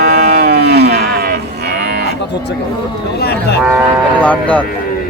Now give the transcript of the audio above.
হচ্ছে। 8 দাঁত।